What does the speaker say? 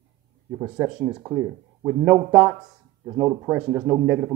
Your perception is clear. With no thoughts, there's no depression, there's no negative.